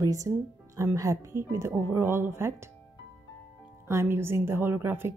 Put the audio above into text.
Reason I'm happy with the overall effect. I'm using the holographic